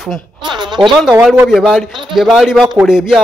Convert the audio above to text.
Oba nga waliwo bye baali bakola.